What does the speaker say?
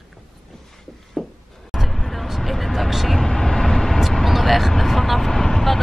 Inmiddels in de taxi. Onderweg vanaf.